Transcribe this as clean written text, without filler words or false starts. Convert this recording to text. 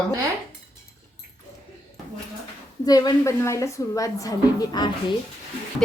जेवण बनवायला सुरुवात झालेली आहे.